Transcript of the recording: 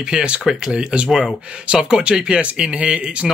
GPS quickly as well. So I've got GPS in here.